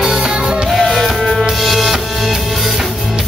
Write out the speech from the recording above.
(no speech)